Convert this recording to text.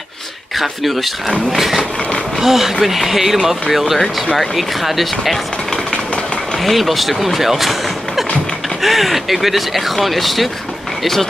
Ik ga even nu rustig aan doen. Oh, ik ben helemaal verwilderd. Maar ik ga dus echt helemaal stuk om mezelf. Ik ben dus echt gewoon een stuk. Is dat